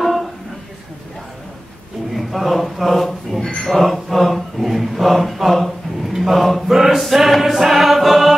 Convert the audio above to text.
First tenors have a